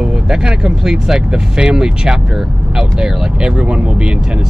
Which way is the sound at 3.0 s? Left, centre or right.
Right.